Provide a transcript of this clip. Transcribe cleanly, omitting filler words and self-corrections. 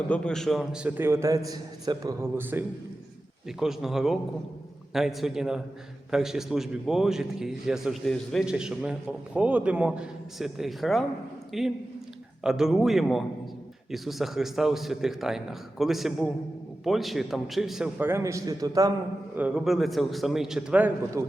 Добре, що Святий Отець це проголосив, і кожного року, навіть сьогодні на першій службі Божій, такий є завжди звичай, що ми обходимо святий храм і адоруємо Ісуса Христа у святих тайнах. Колись я був у Польщі, там вчився в Перемишлі, то там робили це в самий четвер, бо то